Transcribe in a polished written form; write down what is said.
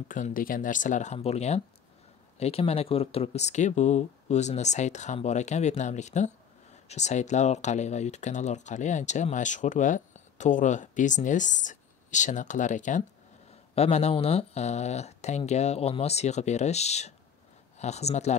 Mumkin degan narsalar ham bo'lgan. Lekin mana ko'rib turibmizki, bu o'zini sayti ham bor ekan vyetnamlikni. Shu saytlar orqali va YouTube kanal orqali ancha mashhur va to'g'ri biznes ishini qilar ekan. Va mana uni tanga, olmos yig'ib berish xizmatlari.